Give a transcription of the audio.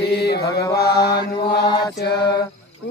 भगवानुवाच.